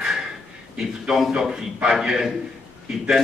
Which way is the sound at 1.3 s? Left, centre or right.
Centre.